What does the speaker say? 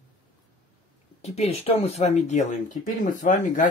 Теперь что мы с вами делаем? Теперь мы с вами гасим.